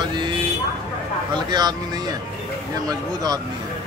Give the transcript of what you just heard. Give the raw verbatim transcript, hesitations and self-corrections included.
जी हल्के आदमी नहीं है, ये मजबूत आदमी है।